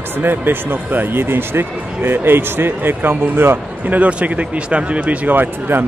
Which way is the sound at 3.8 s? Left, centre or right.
Right.